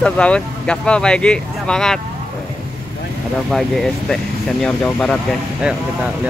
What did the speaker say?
Tahun. Gaspol Pak Egi, semangat. Ada Pak GST senior Jawa Barat guys. Ayo kita lihat.